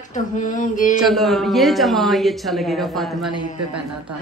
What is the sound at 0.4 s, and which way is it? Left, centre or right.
Speech, left.